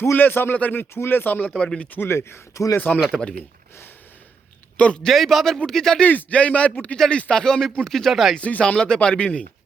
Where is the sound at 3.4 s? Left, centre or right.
Left.